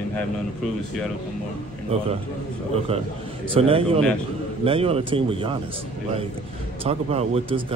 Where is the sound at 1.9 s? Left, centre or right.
Centre.